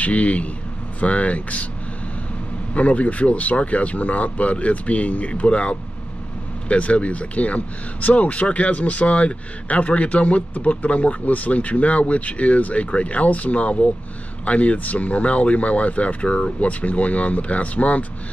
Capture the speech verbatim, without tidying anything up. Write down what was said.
Gee, thanks. I don't know if you can feel the sarcasm or not, but it's being put out as heavy as I can. So, sarcasm aside, after I get done with the book that I'm working, listening to now, which is a Craig Allison novel, I needed some normality in my life after what's been going on the past month.